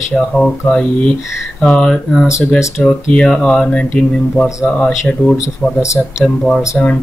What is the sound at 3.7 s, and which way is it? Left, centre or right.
Speech, centre.